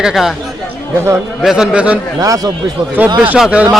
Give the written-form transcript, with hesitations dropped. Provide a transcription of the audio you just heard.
কাকা? বেসন। বেসন বেসন। না, 24 25। 2400 আছে।